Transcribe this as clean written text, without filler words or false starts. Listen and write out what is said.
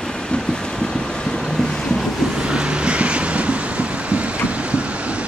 (no speech)